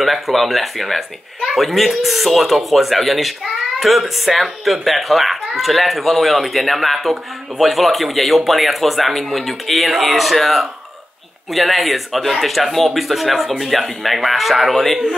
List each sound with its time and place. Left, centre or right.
0.0 s a man's voice: centre